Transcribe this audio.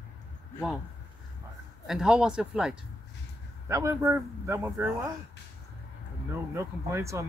Wow. And how was your flight? That went very well. No complaints on.